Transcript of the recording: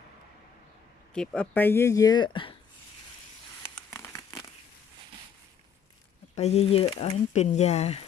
เก็บเอาไปเยอะๆ เอาไปเยอะๆ เอาให้มันเป็นยา